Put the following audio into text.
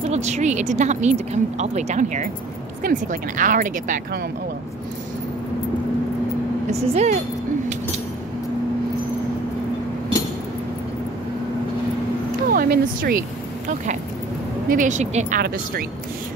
Little tree. I did not mean to come all the way down here. It's gonna take like an hour to get back home. Oh well. This is it. Oh, I'm in the street. Okay. Maybe I should get out of the street.